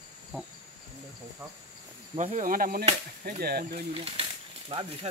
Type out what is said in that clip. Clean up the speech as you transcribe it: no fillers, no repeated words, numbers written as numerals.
ของ มาเฮืองั้นดำมันนี่ให้แย่ คนเดินอยู่เนี่ย หมาบิว